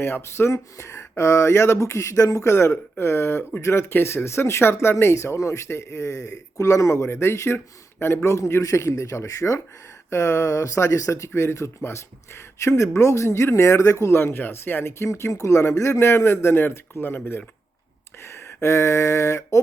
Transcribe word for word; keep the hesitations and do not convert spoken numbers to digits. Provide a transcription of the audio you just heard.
Yapsın. Ee, ya da bu kişiden bu kadar e, ücret kesilsin. Şartlar neyse onu işte e, kullanıma göre değişir. Yani blok zinciri bu şekilde çalışıyor. Ee, sadece statik veri tutmaz. Şimdi blok zinciri nerede kullanacağız? Yani kim kim kullanabilir? Nerede nerede kullanabilir? Ee, o.